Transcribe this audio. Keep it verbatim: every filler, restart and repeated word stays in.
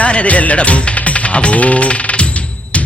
ഞാനെതിരല്ലട പോ ആവോ.